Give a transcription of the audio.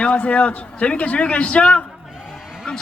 안녕하세요. 재밌게 즐기고 계시죠? 그럼.